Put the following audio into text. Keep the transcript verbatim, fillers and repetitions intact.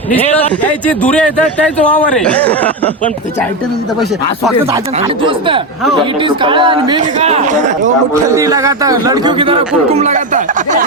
त्याचे धुरे येतात, त्याच वावर आहे. पण त्याच्या आयटम इथं पैसे. आणि दोस्त, it is काळा आणि मी बी काळा. हल्दी लगाता, लड़कियों की तरह कुमकुम लगाता.